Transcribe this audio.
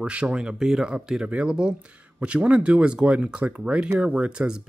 We're showing a beta update available. What you want to do is go ahead and click right here where it says